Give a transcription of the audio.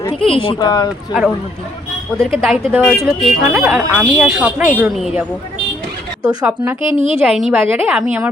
থেকে ঈশিতা আর অন্নতি, ওদেরকে দায়িত্ব দেওয়া হয়েছিল কেক আনার, আর আমি আর স্বপ্না এগুলো নিয়ে যাব। তো স্বপ্নাকে নিয়ে যাইনি বাজারে, আমি আমার।